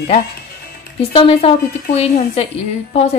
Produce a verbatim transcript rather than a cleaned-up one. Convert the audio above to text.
빗썸에서 비트코인 현재 일 퍼센트.